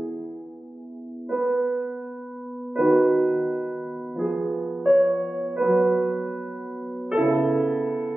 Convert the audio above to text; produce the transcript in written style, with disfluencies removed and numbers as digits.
(no speech)